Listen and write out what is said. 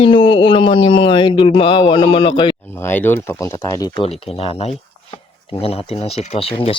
Ginoo naman yung mga idol, maawa naman na kayo. Yan, mga idol, papunta tayo dito ulit kay nanay. Tingnan natin ang sitwasyon, guys.